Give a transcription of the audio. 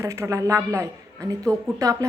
महाराष्ट्राला लाभला आहे आणि तो कुठं आपल्या.